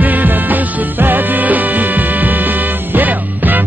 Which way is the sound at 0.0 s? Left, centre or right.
Right.